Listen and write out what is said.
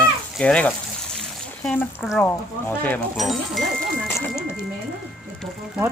แกได้กับ แช่มันกรอบ อ๋อแช่มันกรอบ หมด